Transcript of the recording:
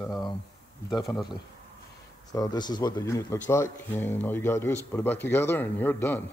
Definitely. So this is what the unit looks like, and all you gotta do is put it back together and you're done.